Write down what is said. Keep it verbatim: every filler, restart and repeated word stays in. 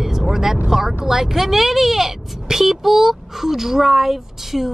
Or that park like an idiot. People who drive too